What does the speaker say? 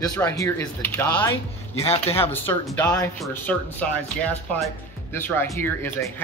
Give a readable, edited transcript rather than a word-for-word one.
This right here is the die. You have to have a certain die for a certain size gas pipe. This right here is a